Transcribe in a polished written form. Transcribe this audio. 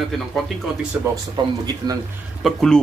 Natin ng konting-konting sabaw sa pamamagitan ng pagkulo.